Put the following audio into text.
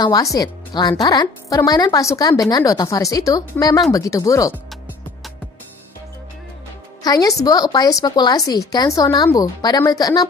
Wasit, lantaran permainan pasukan Bernardo Tavares itu memang begitu buruk. Hanya sebuah upaya spekulasi Kenzo Nambu pada menit ke-60